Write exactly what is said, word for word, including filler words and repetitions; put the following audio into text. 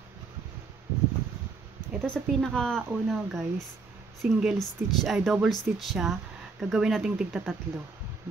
Ito sa pinaka-una guys, single stitch, ay double stitch siya. Gagawin natin tigta tatlo.